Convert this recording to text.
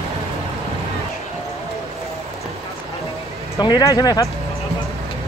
ตรงนี้ได้ใช่ไหมครับ?